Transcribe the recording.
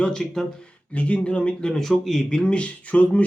Gerçekten ligin dinamiklerini çok iyi bilmiş, çözmüş.